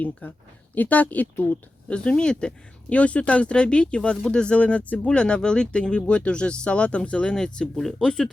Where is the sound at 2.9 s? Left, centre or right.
Left; by 8.3 s centre.